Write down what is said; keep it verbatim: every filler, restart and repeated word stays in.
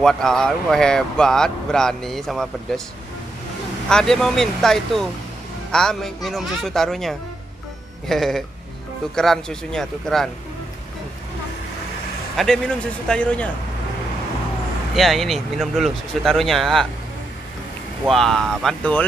Kuat, ah, wah, hebat, berani sama pedes. Ade mau minta itu. Ah, minum susu taruhnya. Tukeran susunya, tukeran. Ade minum susu taruhnya. Ya, ini minum dulu susu taruhnya. Ah. Wah, mantul.